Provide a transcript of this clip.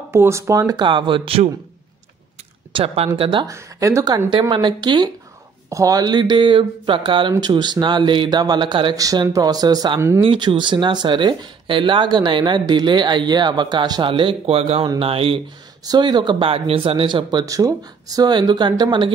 Postpone కావచ్చు. చెప్పాను కదా, ఎందుకంటే మనకి హాలిడే ప్రకారం చూసినా లేదా వాళ్ళ కరెక్షన్ ప్రాసెస్ అన్నీ చూసినా సరే ఎలాగనైనా డిలే అయ్యే అవకాశాలే ఎక్కువగా ఉన్నాయి. సో ఇది ఒక బ్యాడ్ న్యూస్ అనే చెప్పొచ్చు. సో ఎందుకంటే మనకి